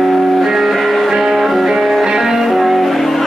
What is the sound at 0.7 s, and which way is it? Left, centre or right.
Music, centre.